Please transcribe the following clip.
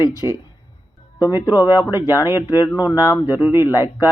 છે. તો મિત્રો, હવે આપણે જાણીએ ટ્રેડનું નામ, જરૂરી લાયકાત.